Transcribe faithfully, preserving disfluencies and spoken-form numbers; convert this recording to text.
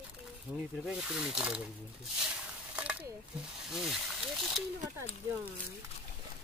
नहीं फिर भी कितने नीचे लगा। हम्म। ये तो तीन बता जान।